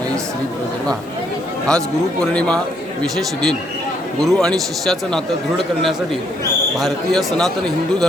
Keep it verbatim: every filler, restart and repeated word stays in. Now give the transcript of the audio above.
श्री गुरुदेवा. आज गुरुपौर्णिमा विशेष दिन. गुरु आणि शिष्याचं नातं दृढ करण्यासाठी भारतीय सनातन हिंदू धर्म.